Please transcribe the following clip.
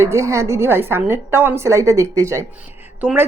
যে হ্যাঁ দিদিভাই, সামনেরটাও আমি সেলাইটা দেখতে চাই। তোমরা।